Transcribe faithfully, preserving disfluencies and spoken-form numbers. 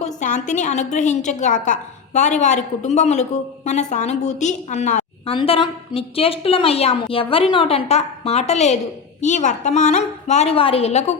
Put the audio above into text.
శాంతిని అనుగ్రహించుగాక. వారి వారి కుటుంబములకు మన సానుభూతి అన్నారు. అందరం నిశ్చేష్టులమయ్యాము. ఎవ్వరి నోటంట మాటలేదు. ఈ వర్తమానం వారి వారి ఇళ్లకు.